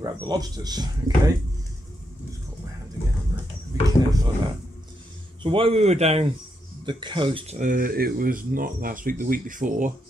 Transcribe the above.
Grab the lobsters, okay. Just caught my hand again on that. Be careful of that. So while we were down the coast, it was not last week, the week before.